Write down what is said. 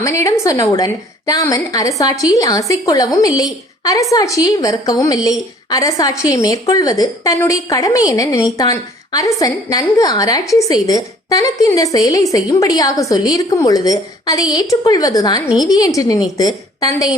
ராமனிடம் சொன்னவுடன் ராமன் அரசாட்சியில் ஆசை கொள்ளவும் இல்லை, அரசாட்சியை வெறுக்கவும் இல்லை. அரசாட்சியை மேற்கொள்வது தன்னுடைய கடமை என நினைத்தான். அரசன் நன்கு ஆராய்ச்சி செய்து தனக்கு இந்த செயலை செய்யும்படியாக சொல்லியிருக்கும் பொழுது அதை ஏற்றுக்கொள்வதுதான் நீதி என்று நினைத்து தந்தை.